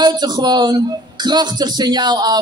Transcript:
Buitengewoon krachtig signaal af.